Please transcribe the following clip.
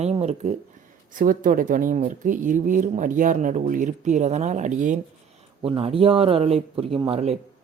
இருக்குது, சிவத்தோட துணையும் இருக்குது. இருவீரும் அடியார் நடுவுள் இருப்பீர், அதனால் அடியேன் உன் அடியார் அருளை புரியும் அருளை.